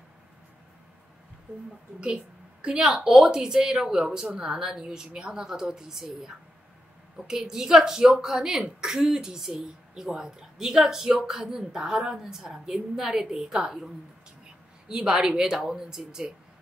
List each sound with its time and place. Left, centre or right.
2.6 s a woman's voice: centre
14.9 s a woman's voice: centre